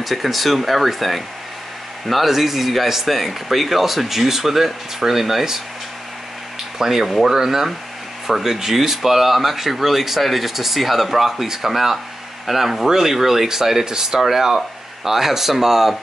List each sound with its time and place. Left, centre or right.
0.0 s speech: centre
6.8 s speech: centre
14.2 s speech: centre